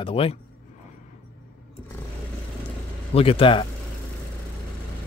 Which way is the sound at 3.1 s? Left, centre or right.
Left.